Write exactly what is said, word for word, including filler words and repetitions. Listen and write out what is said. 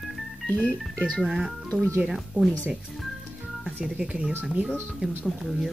Y es una tobillera unisex. Así es de que, queridos amigos, hemos concluido.